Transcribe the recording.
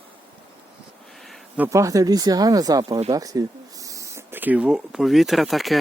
Ну, пахне в лісі гарний запах, так? Таке повітря таке.